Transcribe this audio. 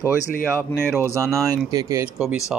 तो इसलिए आपने रोज़ाना इनके केज को भी साफ़।